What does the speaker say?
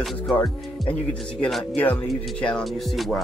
Business card, and you can just get on the YouTube channel and you see where